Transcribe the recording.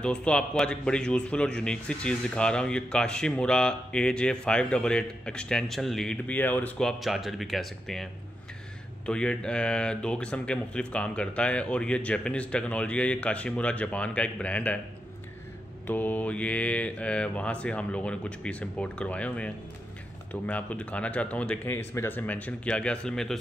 दोस्तों आपको आज एक बड़ी यूज़फुल और यूनिक सी चीज़ दिखा रहा हूँ। ये काशीमुरा AJ588 extension lead भी है और इसको आप चार्जर भी कह सकते हैं। तो ये दो किस्म के मुख्तलिफ काम करता है और ये जापानीज़ टेक्नोलॉजी है। ये काशीमुरा जापान का एक ब्रांड है। तो ये वहाँ से हम लोगों ने कुछ पीस इंपोर्ट करवाए हुए हैं। तो मैं आपको दिखाना चाहता हूँ। देखें इसमें जैसे मेंशन किया गया, असल में तो।